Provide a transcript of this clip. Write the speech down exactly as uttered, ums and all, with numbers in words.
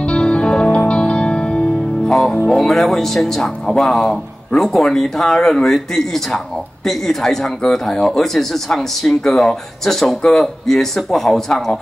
好，我们来问现场好不好？如果你他认为第一场哦，第一台唱歌台哦，而且是唱新歌哦，这首歌也是不好唱哦。